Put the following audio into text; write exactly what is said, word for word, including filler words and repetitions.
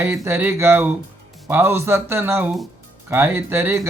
काहीतरी गाऊ, पावसात नाहू काहीतरी.